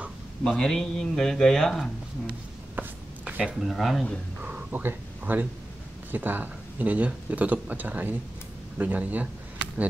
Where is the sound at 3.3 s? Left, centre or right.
Centre.